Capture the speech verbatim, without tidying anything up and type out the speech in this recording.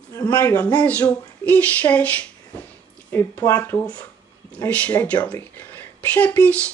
Majonezu i sześć płatów śledziowych. Przepis.